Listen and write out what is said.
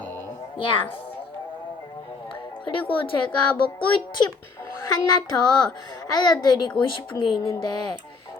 Yes. 그리고 제가 뭐 꿀팁 하나 더 알려드리고 싶은 게 있는데.